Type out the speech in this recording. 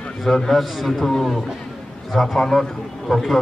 যে নেক্সট যিটো জাপানত টকিঅ'।